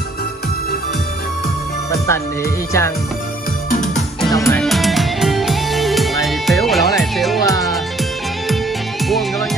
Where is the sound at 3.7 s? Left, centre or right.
Left.